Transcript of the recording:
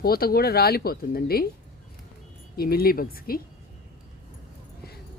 పూత కూడా రాలిపోతుందండి ఈ మిల్లీ బగ్స్కి.